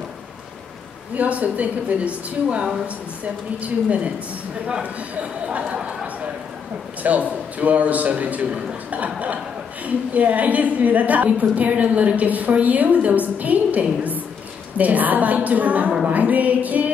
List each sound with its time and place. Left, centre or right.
1.1 s a woman's voice: right
5.5 s a woman's voice: right
5.8 s a sound: right
7.0 s a woman's voice: right